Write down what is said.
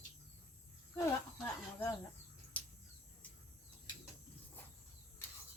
ก็ละละหมดแล้วละ